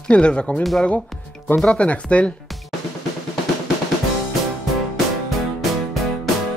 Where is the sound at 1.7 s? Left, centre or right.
Left.